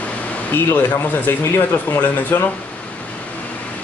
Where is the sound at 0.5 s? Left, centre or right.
Left.